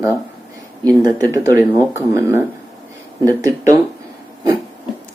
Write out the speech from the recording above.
இந்த திட்டத்துடைய நோக்கம் என்ன? இந்த திட்டம்.